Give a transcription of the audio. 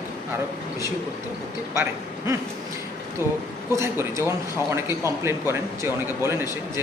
আরও বেশিও করতে হতে পারে। তো কোথায় করি? যখন অনেকে কমপ্লেন করেন, যে অনেকে বলেন এসে যে।